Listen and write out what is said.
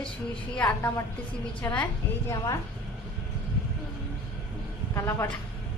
শুয়ে শুয়ে আড্ডা মারতেছি বিছানায়। এই যে আমার কালাপাটা।